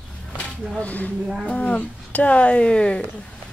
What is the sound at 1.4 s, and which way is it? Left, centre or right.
Speech, left.